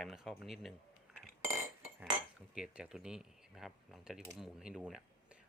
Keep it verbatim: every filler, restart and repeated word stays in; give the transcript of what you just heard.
มันเข้ามานิดนึงครับ สังเกตจากตัวนี้เห็นไหมครับ หลังจากที่ผมหมุนให้ดูเนี่ย